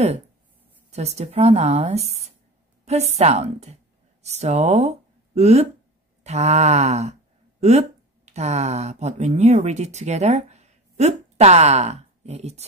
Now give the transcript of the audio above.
Just to pronounce P sound. So, 읊다, 읊다. But when you read it together, 읊다. Yeah, it's